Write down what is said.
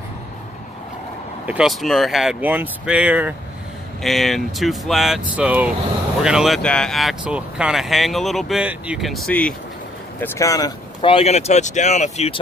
The customer had one spare and two flats, so we're gonna let that axle kind of hang a little bit. You can see it's kind of probably gonna touch down a few times.